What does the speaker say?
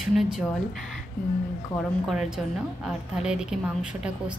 জন্য জল গরম করার জন্য। আর তাহলে এদিকে মাংসটা কষতে।